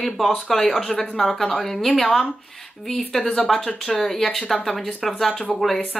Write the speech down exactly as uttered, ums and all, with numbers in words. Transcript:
bo z kolei odżywek z Moroccan Oil nie miałam i wtedy zobaczę, czy jak się tamta będzie sprawdzała, czy w ogóle jest sens.